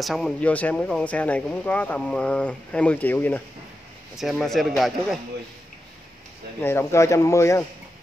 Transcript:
Xong mình vô xem cái con xe này cũng có tầm 20 triệu gì nè. Xem CBG trước đi. Này động cơ 150 á.